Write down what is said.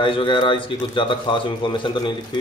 Price वगैरह इसकी कुछ ज़्यादा खास इन्फॉर्मेशन तो नहीं लिखी हुई।